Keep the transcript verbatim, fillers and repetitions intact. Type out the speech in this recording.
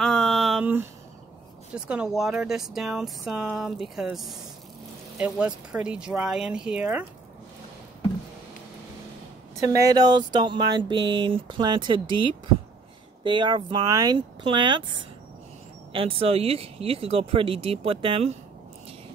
Um, just gonna water this down some because it was pretty dry in here. Tomatoes don't mind being planted deep. They are vine plants, and so you, you could go pretty deep with them.